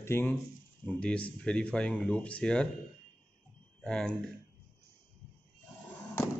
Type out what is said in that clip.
These verifying loops here and.